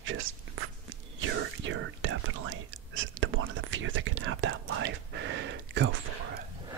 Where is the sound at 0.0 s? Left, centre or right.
Right.